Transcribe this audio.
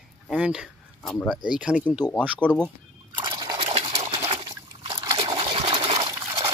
And আমরা এইখানে কিন্তু ওয়াশ করব।